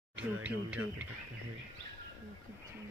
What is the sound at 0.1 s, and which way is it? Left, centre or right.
Speech, centre.